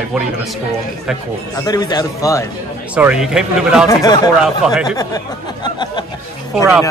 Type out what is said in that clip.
What are you going to score Pekkle? I thought it was out of 5. Sorry, you gave Lou Malnati's a 4 out of 5. 4 out of